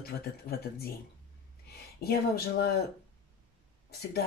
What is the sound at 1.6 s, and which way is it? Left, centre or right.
Speech, left.